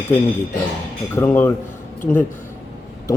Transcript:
엮여 있는 게 있더라고요. 그런 걸 좀 근데.